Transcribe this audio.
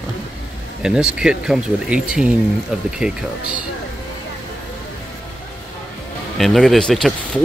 And this kit comes with 18 of the K-Cups. And look at this, they took